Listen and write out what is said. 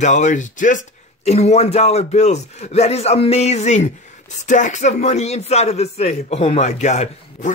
Just in $1 bills. That is amazing. Stacks of money inside of the safe. Oh my God. We're